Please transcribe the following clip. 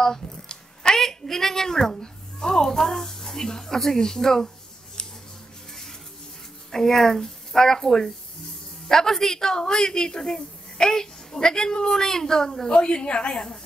Ay, ginanyan mo lang ba? Oo, para, di ba? Oh, sige, go. Ayan. Para cool. Tapos dito. Uy, dito din. Eh, lagyan mo muna yun doon. Oh, yun nga, kaya nga.